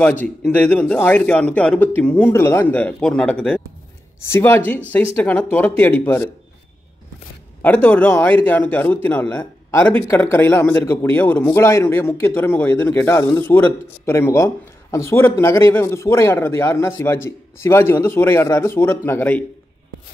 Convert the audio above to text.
சிவாஜி. இந்த இது வந்து 1663 தான் இந்த போர் நடக்குது. சிவாஜி சைஸ்டகானை துரத்தி அடிப்பார். அடுத்த வருடம் 1664 அரபிக் கடற்கரையில் அமைந்திருக்கக்கூடிய ஒரு முகலாயனுடைய முக்கிய துறைமுகம் எதுன்னு கேட்டால் அது வந்து சூரத் துறைமுகம். அந்த சூரத் நகரையவே வந்து சூறையாடுறது யாருன்னா சிவாஜி. சிவாஜி வந்து சூறையாடுறாரு சூரத் நகரை.